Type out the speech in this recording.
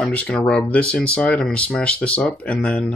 I'm just going to rub this inside. I'm going to smash this up and then